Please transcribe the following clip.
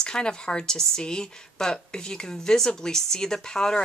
It's kind of hard to see, but if you can visibly see the powder,